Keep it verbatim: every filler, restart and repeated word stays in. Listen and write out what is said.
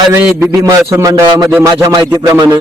त्यावेळी बीबी महसूल मंडळामध्ये माझ्या माहितीप्रमाणे.